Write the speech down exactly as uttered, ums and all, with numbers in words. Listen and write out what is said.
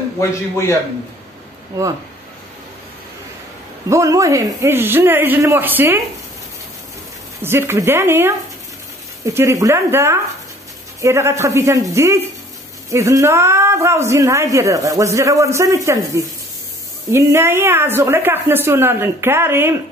ويجيبوا يا من. واه. Bon المهم يجن يجن المحسن زيد كبداني يتيري كلاندا إذا غتخفي تمديت إذ ناض غاوزين هاي دير وزلي غاور مسامي تمديت ينايا عزوغ la carte nationale كريم.